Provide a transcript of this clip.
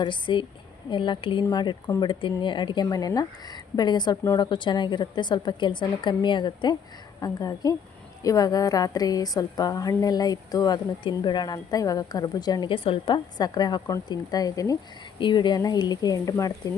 ಒರೆಸಿ ಎಲ್ಲ ಕ್ಲೀನ್ ಮಾಡಿ ಇಟ್ಕೊಂಡ್ಬಿಡ್ತೀನಿ ಅಡುಗೆ ಮನೆನ. ಬೆಳಗ್ಗೆ ಸ್ವಲ್ಪ ನೋಡೋಕ್ಕೂ ಚೆನ್ನಾಗಿರುತ್ತೆ, ಸ್ವಲ್ಪ ಕೆಲಸನೂ ಕಮ್ಮಿ ಆಗುತ್ತೆ. ಹಂಗಾಗಿ ಇವಾಗ ರಾತ್ರಿ ಸ್ವಲ್ಪ ಹಣ್ಣೆಲ್ಲ ಇತ್ತು, ಅದನ್ನು ತಿಂದ್ಬಿಡೋಣ ಅಂತ ಇವಾಗ ಕರ್ಬೂಜ ಹಣ್ಣಿಗೆ ಸ್ವಲ್ಪ ಸಕ್ಕರೆ ಹಾಕ್ಕೊಂಡು ತಿಂತಾಯಿದ್ದೀನಿ. ಈ ವಿಡಿಯೋನ ಇಲ್ಲಿಗೆ ಎಂಡ್ ಮಾಡ್ತೀನಿ.